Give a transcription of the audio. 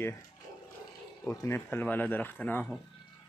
उतने फल वाला दरख्त ना हो।